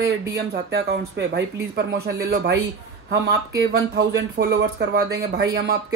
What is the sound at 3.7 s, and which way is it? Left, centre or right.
Speech, right.